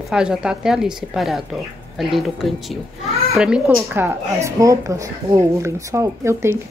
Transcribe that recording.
Sofá já tá até ali separado, ó, ali no cantinho. Pra mim colocar as roupas ou o lençol, eu tenho que